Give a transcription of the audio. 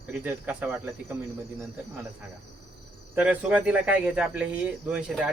Result कसा वाटला ते कमेंटमध्ये नंतर मला सांगा. तर सुरुवातीला काय घ्यायचं आपल्या ही 200 ते